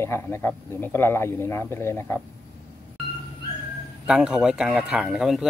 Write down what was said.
หะนะครับ หรือไม่ก็ละลายอยู่ในน้ำไปเลยนะครับ ตั้งเขาไว้กลางกระถางนะครับเพื่อน